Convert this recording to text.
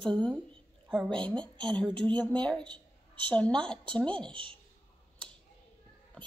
Food, her raiment, and her duty of marriage shall not diminish.